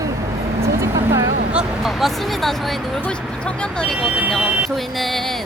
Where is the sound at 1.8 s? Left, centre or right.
Centre.